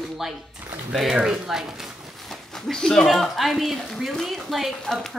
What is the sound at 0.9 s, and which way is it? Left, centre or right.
Speech, centre.